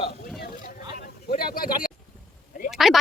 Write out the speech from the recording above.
আরে।